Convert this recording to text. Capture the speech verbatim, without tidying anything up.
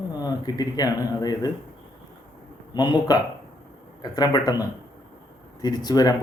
കിട്ടിയിരിക്കുകയാണ്. അതായത് മമ്മൂക്ക എത്രയും പെട്ടെന്ന് തിരിച്ചു വരാൻ.